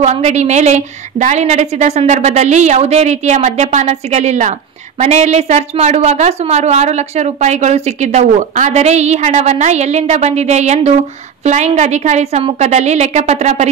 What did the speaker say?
ಅಂಗಡಿ ಮೇಲೆ ದಾಳಿ ನಡೆಸಿದ ಸಂದರ್ಭದಲ್ಲಿ ಯಾವುದೇ ರೀತಿಯ ಮದ್ಯಪಾನ ಸಿಗಲಿಲ್ಲ. ಮನೆಯಲ್ಲಿ ಸರ್ಚ್ ಮಾಡುವಾಗ ಸುಮಾರು 6 ಲಕ್ಷ ರೂಪಾಯಿಗಳು ಸಿಕ್ಕಿದ್ದವು. ಆದರೆ ಈ ಹಣವನ್ನ ಎಲ್ಲಿಂದ ಬಂದಿದೆ ಎಂದು ಫ್ಲೈಯಿಂಗ್ ಅಧಿಕಾರಿ ಸಮ್ಮುಖದಲ್ಲಿ ಲೆಕ್ಕಪತ್ರ.